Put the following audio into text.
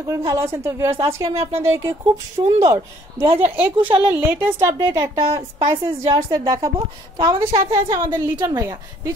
করি ভালো আছেন। তো ভিউয়ার্স, আজকে আমি আপনাদেরকে খুব সুন্দর 2021 সালের লেটেস্ট আপডেট একটা spices jar set দেখাবো। তো আমাদের সাথে আছে আমাদের লিটন ভাইয়া।